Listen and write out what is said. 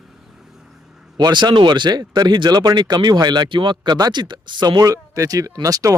वर्षानुवर्षे, तर ही जलपर्णी कमी व्हायला किंवा कदाचित समूळ त्याची नष्ट.